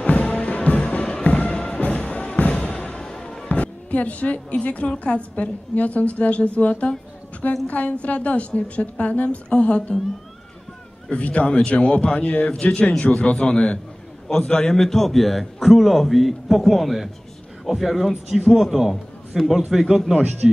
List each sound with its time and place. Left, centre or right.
0.1 s music: left
1.0 s music: left
3.4 s a woman's voice: left
11.1 s a woman's voice: left
12.4 s a man's voice: left
14.2 s a man's voice: centre
20.2 s speech: right